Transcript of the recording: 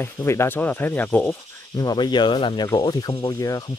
Quý vị đa số là thấy nhà gỗ, nhưng mà bây giờ làm nhà gỗ thì không bao giờ không.